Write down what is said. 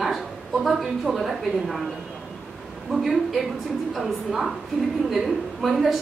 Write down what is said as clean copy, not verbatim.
Odak ülke olarak belirlendi. Bugün Ebru Timtik anısına Filipinler'in Manila